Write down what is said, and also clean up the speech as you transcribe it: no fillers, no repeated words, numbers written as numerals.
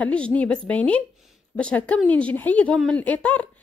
نخلي الجنيبات باينين باش هكا منين نجي نحيدهم من الإطار.